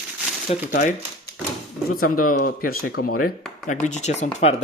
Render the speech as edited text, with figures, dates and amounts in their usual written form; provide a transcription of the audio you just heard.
Te tutaj wrzucam do pierwszej komory. Jak widzicie, są twarde.